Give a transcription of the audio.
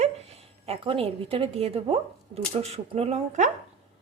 এখন এর ভিতরে দিয়ে দেবো দুটো শুকনো লঙ্কা।